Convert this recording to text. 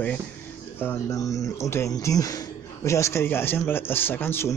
Utenti faceva scaricare sempre la stessa canzone.